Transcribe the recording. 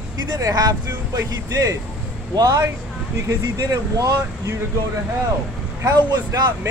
He didn't have to, but he did. Why? Because he didn't want you to go to hell. Hell was not